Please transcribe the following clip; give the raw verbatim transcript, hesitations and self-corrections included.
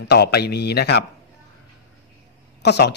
ต่อไปนี้นะครับ ข้อ สอง